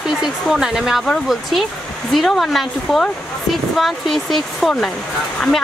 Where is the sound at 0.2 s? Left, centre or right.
Centre.